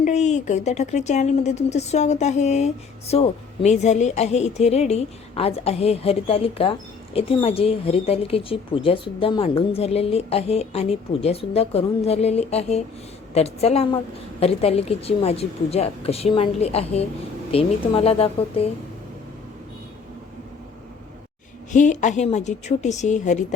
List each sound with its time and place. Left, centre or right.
0.0 s a woman's voice: left
21.7 s a woman's voice: left